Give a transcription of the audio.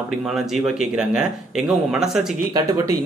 அப்படிங்கிற ஜீவா கேட்குறாங்க. எங்க உங்க மனசாட்சிக்கு கட்டுப்பட்டு.